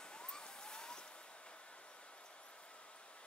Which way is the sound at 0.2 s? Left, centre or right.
Left.